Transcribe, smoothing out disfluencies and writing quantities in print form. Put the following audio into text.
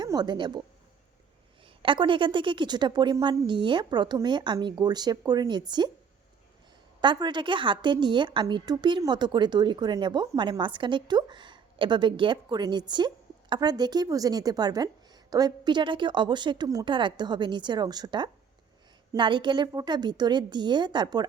মদে নেব। এখন এখান থেকে কিছুটা পরিমাণ নিয়ে প্রথমে আমি গোল শেপ করে নিচ্ছি। তারপর এটাকে হাতে নিয়ে আমি টুপির মতো করে তৈরি করে নেব, মানে মাঝখানে একটু এভাবে গ্যাপ করে নিচ্ছি। আপনারা দেখেই বুঝে নিতে পারবেন। তবে পিঠাটাকে অবশ্যই একটু মোটা রাখতে হবে নিচের অংশটা। নারিকেলের পুরটা ভিতরে দিয়ে তারপর।